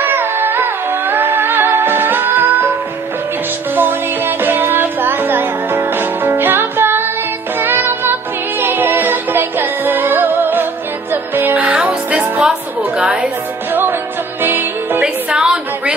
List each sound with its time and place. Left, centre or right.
0.0 s music: right
3.7 s music: right
11.7 s music: centre
12.4 s a sound: centre
14.4 s music: right
15.2 s a sound: centre